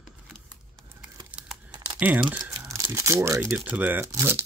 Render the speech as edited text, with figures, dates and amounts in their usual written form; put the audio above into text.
And before I get to that, let